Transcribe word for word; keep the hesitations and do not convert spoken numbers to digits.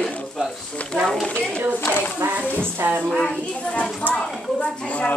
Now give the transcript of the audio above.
Y'all won't get to do a cash buy this time, will you?